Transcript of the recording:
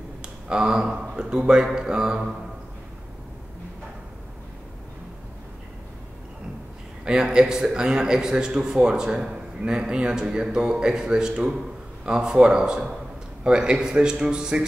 Two by અહીંયા x raise to four છે ને અહીંયા જોઈએ તો x raise to four આવશે. હવે x raise to six.